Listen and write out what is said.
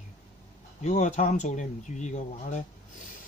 如果個參數你唔注意嘅話咧，